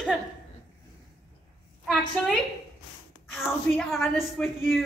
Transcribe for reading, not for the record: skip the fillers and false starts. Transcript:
Actually, I'll be honest with you.